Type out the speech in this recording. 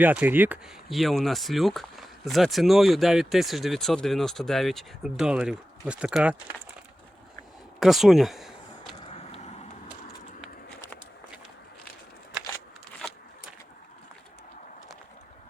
П'ятий рік, є у нас люк за ціною 9999 доларів. Ось така красуня.